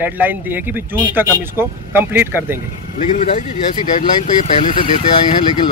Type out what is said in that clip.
Deadline दी है कि भी जून तक हम इसको कंप्लीट कर देंगे। लेकिन विधायक जी, ऐसी डेडलाइन तो ये पहले से देते आए हैं, लेकिन।